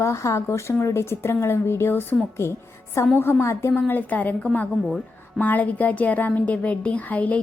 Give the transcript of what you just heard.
വിവാഹാഘോഷങ്ങളുടെ ചിത്രങ്ങളും വീഡിയോസുമൊക്കെ സമൂഹ മാധ്യമങ്ങളിൽ തരംഗമാകുമ്പോൾ മാളവിക ജയറാമിന്റെ വെഡ്ഡിംഗ് ഹൈലൈറ്റ്.